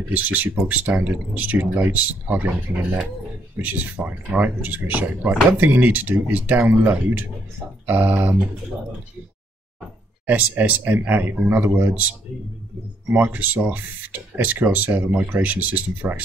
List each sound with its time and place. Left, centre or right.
0.1 s speech: right
3.6 s speech: right
7.8 s speech: right
10.2 s speech: right
11.9 s speech: right